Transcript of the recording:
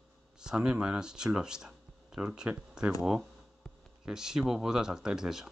3의 마이너스 7로 합시다. 이렇게 되고 15보다 작다 이렇게 되죠.